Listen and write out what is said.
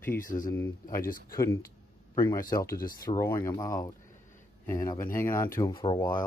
Pieces, and I just couldn't bring myself to just throwing them out. And I've been hanging on to them for a while.